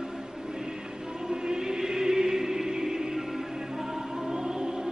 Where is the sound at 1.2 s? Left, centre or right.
Centre.